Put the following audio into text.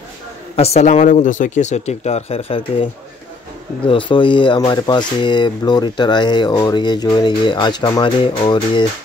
अस्सलाम वालेकुम दोस्तों, कैसे हो? ठीक ठाक, खैर खैर थे। दोस्तों ये हमारे पास ये ब्लोर हीटर आए हैं और ये जो है ये आज का माल है और ये।